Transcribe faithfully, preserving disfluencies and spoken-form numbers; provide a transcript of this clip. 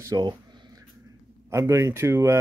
So I'm going to uh,